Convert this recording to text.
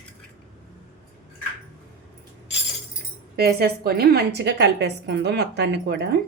వేసేసుకొని మంచిగా కలిపేసుకుందాం మొత్తాన్ని కూడా.